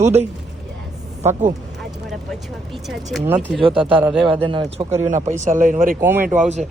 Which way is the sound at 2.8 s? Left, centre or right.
Centre.